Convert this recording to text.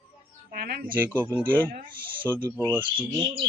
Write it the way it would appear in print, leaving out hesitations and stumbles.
যে কফিন দিয়ে সৌদি প্রবাস থেকে।